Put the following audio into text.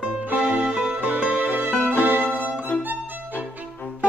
(no speech)